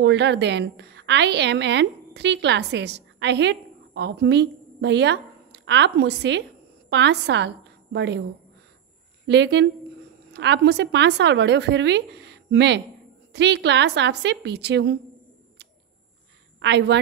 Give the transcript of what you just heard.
Older than I am and 3 classes ahead of me. भैया, आप मुझसे 5 साल बड़े हो, लेकिन आप मुझसे 5 साल बड़े हो, फिर भी मैं 3 क्लास आपसे पीछे हूँ। I